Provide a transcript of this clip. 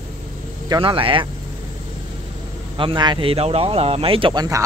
Cho nó lẹ. Hôm nay thì đâu đó là mấy chục anh thợ.